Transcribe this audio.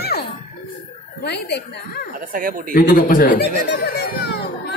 वही देखना. आता सगळ्या बोटी. प्रीती गप्पा सर.